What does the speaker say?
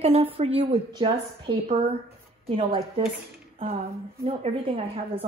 Enough for you with just paper, you know, like this. No, everything I have is